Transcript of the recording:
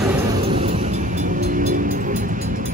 (no speech)